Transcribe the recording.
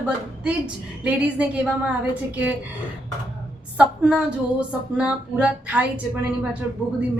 બધી જ લેડીઝને કહેવામાં આવે છે કે સપના જુઓ, સપના પૂરા થાય છે, પણ એની પાછળ બહુ બધી.